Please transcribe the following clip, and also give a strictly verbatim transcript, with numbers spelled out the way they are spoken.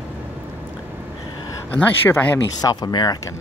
I'm not sure if I have any South American.